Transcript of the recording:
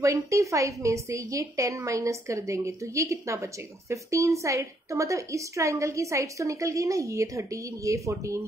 25 में से ये 10 माइनस कर देंगे तो ये कितना बचेगा, 15 साइड। तो मतलब इस ट्रायंगल की साइड्स तो निकल गई ना, ये 13, ये 14,